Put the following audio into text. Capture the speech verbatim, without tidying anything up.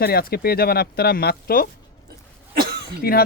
শাড়ি আজকে পেয়ে যাবেন আপনারা মাত্র তিন।